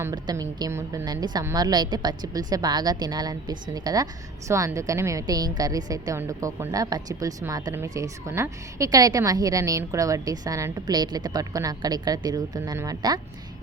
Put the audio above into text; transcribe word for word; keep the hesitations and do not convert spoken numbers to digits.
అమృతం ఇంకేముంటుందండి. సమ్మర్లో అయితే పచ్చి పులుసే బాగా తినాలనిపిస్తుంది కదా. సో అందుకనే మేమైతే ఏం కర్రీస్ అయితే వండుకోకుండా పచ్చి పులుసు మాత్రమే చేసుకున్నాం. ఇక్కడైతే మహీరా నేను కూడా వడ్డిస్తానంటూ ప్లేట్లు అయితే పట్టుకొని అక్కడిక్కడ తిరుగుతుందనమాట.